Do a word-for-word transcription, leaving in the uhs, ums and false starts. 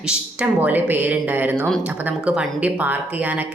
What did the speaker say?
ഇഷ്ടം പോലെ പേരുണ്ടായിരുന്നു. അപ്പോൾ നമുക്ക് വണ്ടി പാർക്ക് ചെയ്യാനൊക്കെ.